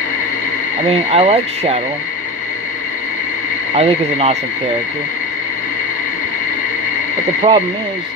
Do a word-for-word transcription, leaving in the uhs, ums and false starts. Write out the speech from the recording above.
I mean, I like Shadow. I think he's an awesome character. But the problem is,